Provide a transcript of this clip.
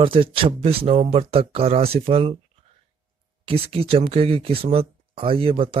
से 26 नवंबर तक का राशिफल, किसकी चमकेगी किस्मत, आइए बताएं।